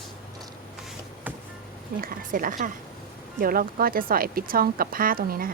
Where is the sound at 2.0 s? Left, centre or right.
Right.